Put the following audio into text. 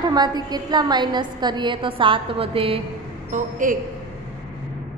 8માંથી કેટલા માઇનસ કરીએ તો 7 વધે? તો 1.